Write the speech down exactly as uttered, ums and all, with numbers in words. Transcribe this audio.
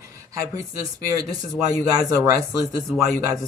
High Priestess of Spirit, this is why you guys are restless. This is why you guys are